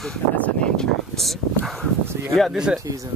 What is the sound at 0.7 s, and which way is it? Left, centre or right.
Speech, centre.